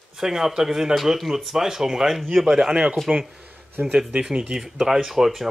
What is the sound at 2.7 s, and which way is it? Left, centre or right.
Speech, right.